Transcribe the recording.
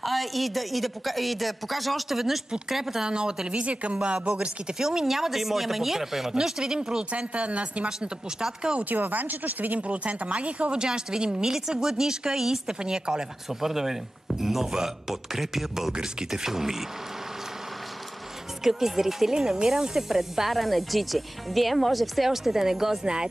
И да покажа още веднъж подкрепата на Нова телевизия към българските филми. Няма да снимаме ние, но ще видим продуцента на снимачната площадка, отива Ванчето, ще видим продуцента Маги Халваджиян, ще видим Милица Гладнишка и Стефания Колева. Супер, да видим. Нова подкрепя българските филми. Скъпи зрители, намирам се пред бара на Джиджи. Вие може все още да не го знаете,